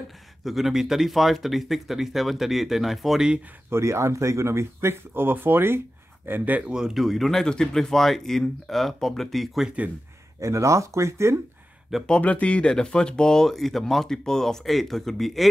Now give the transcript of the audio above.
So it's going to be 35, 36, 37, 38, 39, 40. So the answer is going to be 6 over 40, and that will do. You don't have to simplify in a probability question. And the last question, the probability that the first ball is a multiple of 8. So it could be 8.